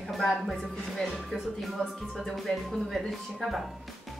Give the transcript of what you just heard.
Acabado, mas eu fiz o Veda porque eu sou teimosa e quis fazer o Veda quando o Veda já tinha acabado.